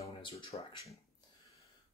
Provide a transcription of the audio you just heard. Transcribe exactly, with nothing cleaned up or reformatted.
Known as retraction.